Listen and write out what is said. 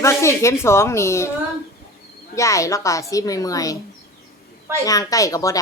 วัคซีนเข็มสองนี่ ยายแล้วก็สิเมื่อยๆย่างใกล้ก็บ่ได้